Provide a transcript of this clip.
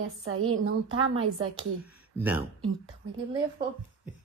Essa aí não tá mais aqui. Não. Então ele levou.